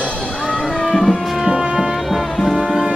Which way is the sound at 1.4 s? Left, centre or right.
Centre.